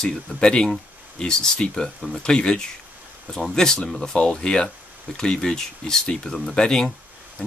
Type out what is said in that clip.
See that the bedding is steeper than the cleavage, but on this limb of the fold here, the cleavage is steeper than the bedding, and